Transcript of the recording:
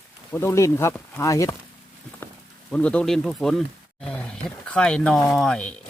ฝนตกลิ้นครับหาเห็ด ฝนก็ตกลิ้นเพราะฝนเห็ดไข่น้อย